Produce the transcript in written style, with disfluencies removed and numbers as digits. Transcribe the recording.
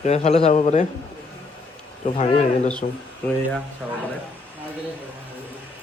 তো এইফালে চাব পাৰে, তো ভাঙি ভাঙি লৈছোঁ। তো এয়া চাব পাৰে।